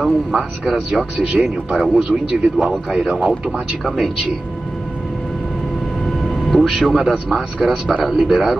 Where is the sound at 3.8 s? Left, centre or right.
Centre.